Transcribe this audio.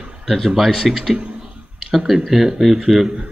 That's by 60. Okay, if you